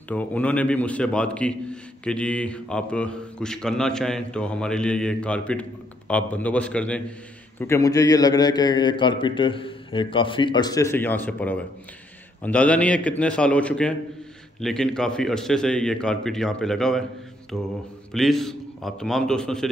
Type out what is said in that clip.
तो उन्होंने भी मुझसे बात की कि जी आप कुछ करना चाहें तो हमारे लिए ये कारपेट आप बंदोबस्त कर दें, क्योंकि मुझे ये लग रहा है कि ये कारपेट काफ़ी अरसे से यहाँ से पड़ा हुआ है। अंदाज़ा नहीं है कितने साल हो चुके हैं, लेकिन काफ़ी अरसे से ये कारपेट यहाँ पे लगा हुआ है। तो प्लीज़ आप तमाम दोस्तों से।